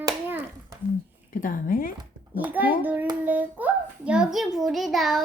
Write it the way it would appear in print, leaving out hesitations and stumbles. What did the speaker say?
그 다음에 이걸 누르고 여기 불이 나오.